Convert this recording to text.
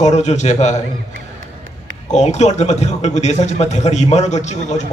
걸어줘 제발. 그 엉뚱한 데만 태그 걸고 내 사진만 대가리 이만한 거 찍어가지고.